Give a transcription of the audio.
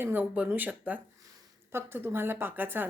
बनू शकतात. फक्त तुम्हाला पाकाचा.